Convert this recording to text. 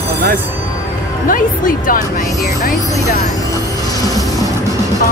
Oh, nice. Nicely done, my dear. Nicely done.